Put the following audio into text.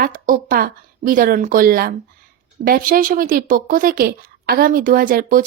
হাত ও পা বিতরণ করলাম। ব্যবসায়ী সমিতির পক্ষ থেকে আগামী 2025।